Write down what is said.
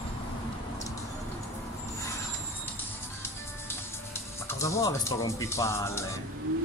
Ma cosa vuole sto rompipalle?